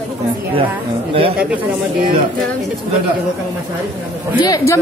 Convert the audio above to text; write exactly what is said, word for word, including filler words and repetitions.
Ya, ya. Tapi selama di ini sempat dijenguk sama Mas Haris nggak, Mas? J, jam.